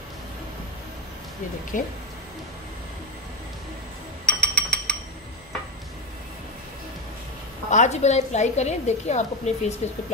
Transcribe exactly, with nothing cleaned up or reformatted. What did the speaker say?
ये देखें, आज ही बनाए अप्लाई करें, देखिए आप अपने फेस पे इसको।